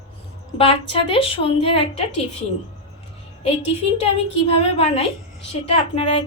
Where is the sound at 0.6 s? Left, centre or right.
Centre.